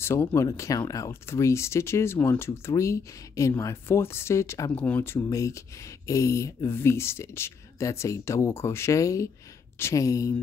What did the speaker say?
So I'm going to count out 3 stitches, 1, 2, 3. In my fourth stitch, I'm going to make a V-stitch. That's a double crochet, chain.